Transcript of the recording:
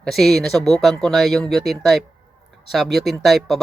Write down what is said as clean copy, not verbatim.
Kasi nasubukan ko na yung butane type. Sa butane type,